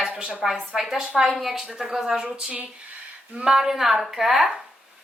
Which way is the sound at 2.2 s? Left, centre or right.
Right.